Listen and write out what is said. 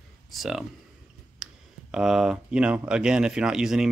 So, you know, again, if you're not using any